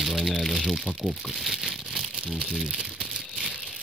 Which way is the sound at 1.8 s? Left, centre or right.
Centre.